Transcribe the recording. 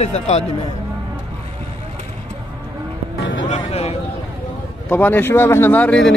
قادمة. طبعا يا شباب إحنا ما نريد.